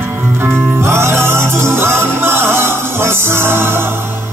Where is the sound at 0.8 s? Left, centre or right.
Right.